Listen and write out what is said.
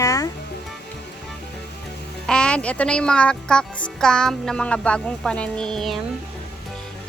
And ito na yung mga coxcomb na mga bagong pananim.